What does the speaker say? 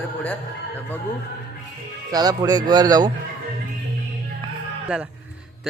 पुढे तर बघू, चला पुढे वर जाऊ. चला.